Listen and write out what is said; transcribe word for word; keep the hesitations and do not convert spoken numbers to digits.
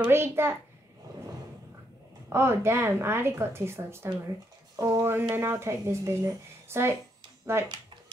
Read that. Oh, damn, I already got two slabs, don't worry. Oh, and then I'll take this business. So, like,